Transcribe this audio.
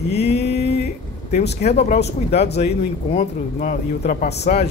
E temos que redobrar os cuidados aí no encontro, em ultrapassagem.